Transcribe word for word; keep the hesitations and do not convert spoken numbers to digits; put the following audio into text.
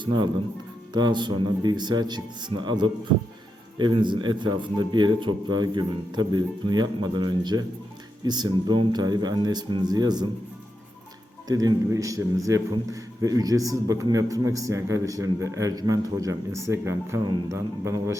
Alın. Daha sonra bilgisayar çıktısını alıp evinizin etrafında bir yere toprağa gömün. Tabii bunu yapmadan önce isim, doğum tarihi ve anne isminizi yazın. Dediğim gibi işleminizi yapın ve ücretsiz bakım yaptırmak isteyen kardeşlerim de Ercüment Hocam Instagram kanalından bana ulaşabilir.